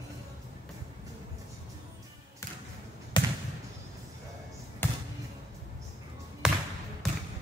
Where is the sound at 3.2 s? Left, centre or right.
Centre.